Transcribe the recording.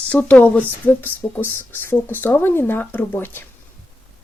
Суто от ви сфокусовані на роботі.